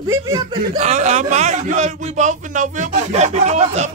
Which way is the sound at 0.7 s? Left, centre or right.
Right.